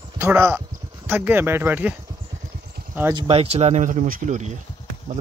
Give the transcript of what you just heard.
थोड़ा थक गए हैं बैठ बैठ के, आज बाइक चलाने में थोड़ी मुश्किल हो रही है। मतलब।